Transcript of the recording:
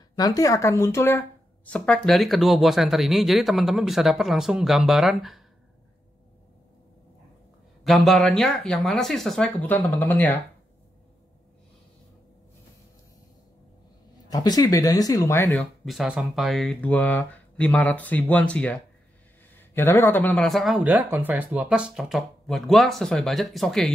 Nanti akan muncul ya spek dari kedua buah senter ini. Jadi teman-teman bisa dapat langsung gambarannya yang mana sih sesuai kebutuhan teman-teman ya. Tapi sih bedanya sih lumayan ya, bisa sampai 500 ribuan sih ya. Ya tapi kalau teman-teman merasa ah udah Convoy S2 Plus cocok buat gua sesuai budget, is okay.